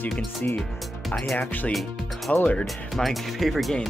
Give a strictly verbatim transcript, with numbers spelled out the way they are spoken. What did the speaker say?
You can see I actually colored my paper game.